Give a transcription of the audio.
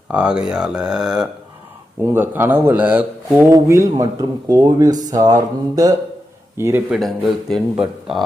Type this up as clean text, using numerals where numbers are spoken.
ஆகையால் உங்கள் கனவுல கோவில் மற்றும் கோவில் சார்ந்த இருப்பிடங்கள் தென்பட்டால்.